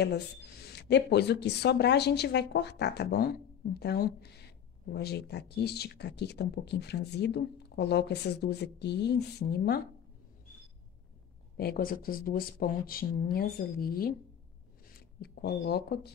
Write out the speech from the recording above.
Depois, o que sobrar, a gente vai cortar, tá bom? Então, vou ajeitar aqui, esticar aqui, que tá um pouquinho franzido. Coloco essas duas aqui em cima. Pego as outras duas pontinhas ali e coloco aqui.